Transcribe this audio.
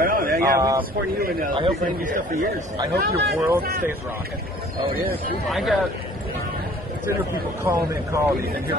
Right on, yeah, we've been supporting you and I hope you stuff for years. I hope your world stays rocking. Oh, yeah. I got dinner people calling me and calling me, and here.